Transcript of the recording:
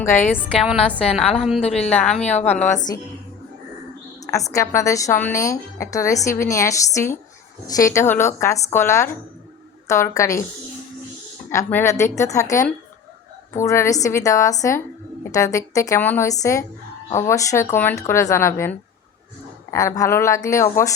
Guys, কেমন আছেন? আলহামদুলিল্লাহ, আমিও ভালো আছি। আজকে আপনাদের সামনে একটা রেসিপি নিয়ে আসছি, সেইটা হলো কাঁচকলার তরকারি। আপনারা দেখতে থাকেন, পুরো রেসিপি দেওয়া আছে। এটা দেখতে কেমন হয়েছে অবশ্যই কমেন্ট করে জানাবেন, আর ভালো লাগলে অবশ্যই।